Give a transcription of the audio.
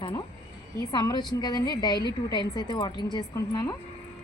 ఈ సమ్మర్ వచ్చింది కదండి, డైలీ 2 టైమ్స్ అయితే వాటరింగ్ చేసుకుంటున్నాను.